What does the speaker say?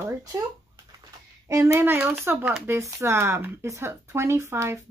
Too. And then I also bought this, it's $25.